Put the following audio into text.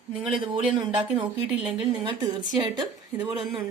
നിങ്ങൾ ഇതുപോലെ ഒന്നും ഉണ്ടാക്കി നോക്കിയിട്ടില്ലെങ്കിൽ നിങ്ങൾ തീർച്ചയായിട്ടും ഇതുപോലെ ഒന്ന്.